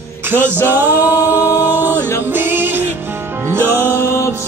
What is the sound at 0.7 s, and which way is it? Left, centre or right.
A capella, right.